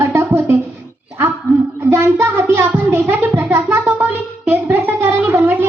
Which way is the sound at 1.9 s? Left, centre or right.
Right.